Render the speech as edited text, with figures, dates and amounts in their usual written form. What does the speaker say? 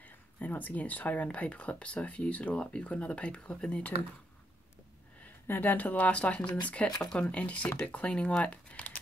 And once again, it's tied around a paper clip, so if you use it all up, you've got another paper clip in there too. Now down to the last items in this kit, I've got an antiseptic cleaning wipe.